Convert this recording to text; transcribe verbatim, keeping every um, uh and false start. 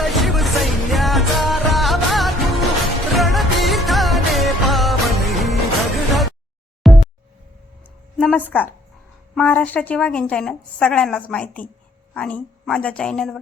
शिवसैन्याचा रावा तू, रणतीर्थाने पावन ही धगधग. नमस्कार. महाराष्ट्राची वाघीण चॅनल सगळ्यांनाच माहिती आणि माझ्या चॅनलवर.